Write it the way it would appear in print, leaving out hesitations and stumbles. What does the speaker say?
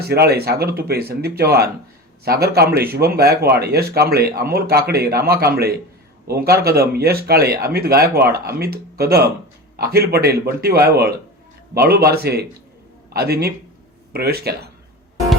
शिराळे, सागर तुपे, संदीप चव्हाण, सागर कांबळे, शुभम गायकवाड, यश कांबळे, अमोल काकडे, रामा कांबळे, ओंकार कदम, यश काळे, अमित गायकवाड, अमित कदम, अखिल पटेल, बंटी वायवळ, बाळू बारसे आदींनी प्रवेश केला.